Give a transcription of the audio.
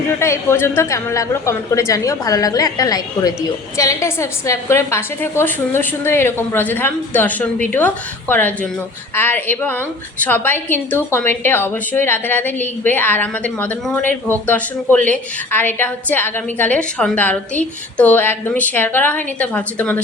ভিডিওটা এই পর্যন্ত, কেমন লাগলো কমেন্ট করে জানিও, ভালো লাগলে একটা লাইক করে দিও। চ্যানেলটা সাবস্ক্রাইব করে পাশে থেকো সুন্দর সুন্দর এরকম ব্রজধাম দর্শন ভিডিও করার জন্য। আর এবং সবাই কিন্তু কমেন্টে অবশ্যই রাধে রাধে লিখবে। আর আমাদের মদনমোহনের ভোগ দর্শন করলে, আর এটা হচ্ছে আগামীকালের সন্ধ্যা আরতি, তো একদমই শেয়ার করা হয়নি, তো ভাবছি তোমাদের।